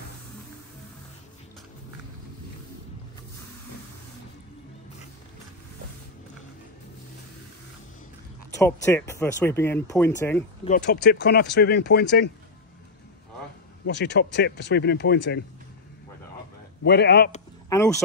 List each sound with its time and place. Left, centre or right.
8.5 s speech: centre
10.7 s speech: left
13.8 s speech: left
16.8 s speech: left
17.6 s speech: centre